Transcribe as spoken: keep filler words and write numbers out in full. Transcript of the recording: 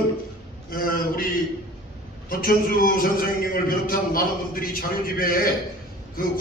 우리 도천수 선생님을 비롯한 많은 분들이 자료집에 그.